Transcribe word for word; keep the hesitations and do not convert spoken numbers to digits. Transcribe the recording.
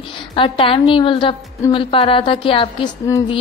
Time नहीं मिल रहा मिल पा रहा था कि आपके लिए।